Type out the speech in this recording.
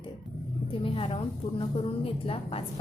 इथे मी हा राऊंड पूर्ण करून घेतला. पाच.